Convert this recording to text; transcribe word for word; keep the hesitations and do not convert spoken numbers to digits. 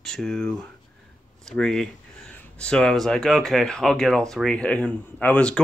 Two, three. So I was like, okay, I'll get all three. And I was going.